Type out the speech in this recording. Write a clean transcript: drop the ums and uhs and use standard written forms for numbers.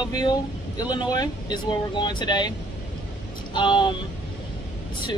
Belleville, Illinois is where we're going today. To